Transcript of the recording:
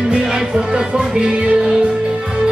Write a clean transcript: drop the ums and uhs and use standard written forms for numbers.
Mir ein Foto von dir.